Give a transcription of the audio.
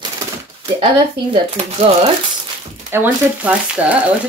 The other thing that we got, I wanted pasta.